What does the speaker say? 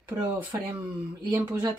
Però li hem posat.